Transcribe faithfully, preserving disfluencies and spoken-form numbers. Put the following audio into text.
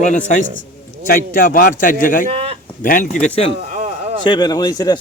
Size চারটা বার চার জায়গায়। ভ্যান কি দেখছেন, সে ভ্যান। এখন এই সাইডে।